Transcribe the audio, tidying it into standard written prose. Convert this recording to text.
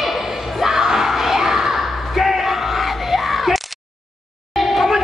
¿Qué? ¿Qué? ¿Cómo?